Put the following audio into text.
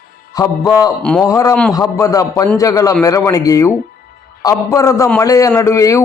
ಹಬ್ಬ ಮೊಹರಂ ಹಬ್ಬದ ಪಂಜಗಳ ಮೆರವಣಿಗೆಯು ಅಬ್ಬರದ ಮಳೆಯ ನಡುವೆಯೂ.